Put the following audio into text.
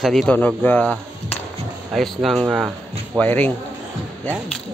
Sa dito nag ayos ng wiring. Yan.